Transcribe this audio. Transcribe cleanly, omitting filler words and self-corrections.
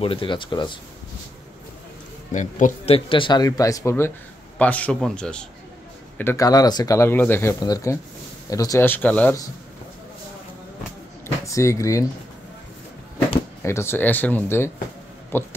বডিতে কাজ করা আছে। দেখেন প্রত্যেকটা শাড়ির প্রাইস পড়বে 550। এটা কালার আছে, কালারগুলো দেখাই আপনাদেরকে। এটা হচ্ছে ash colour, sea green, এটা হচ্ছে অ্যাশের মধ্যে। প্রত্যেক।